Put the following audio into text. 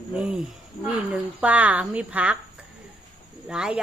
นี่มีหนึ่งป้ามีผัก หลาย